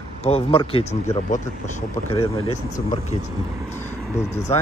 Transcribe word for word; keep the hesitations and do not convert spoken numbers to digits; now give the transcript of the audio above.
В маркетинге работает, пошел по карьерной лестнице в маркетинге. Был дизайн.